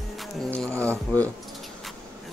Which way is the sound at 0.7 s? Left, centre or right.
Centre.